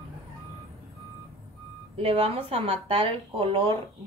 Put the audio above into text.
Le vamos a matar el color.